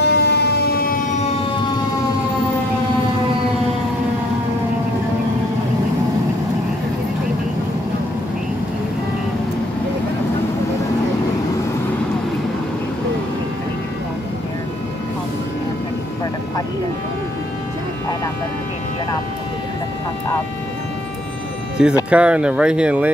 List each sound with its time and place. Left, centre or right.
0.0 s emergency vehicle: left
21.8 s speech: centre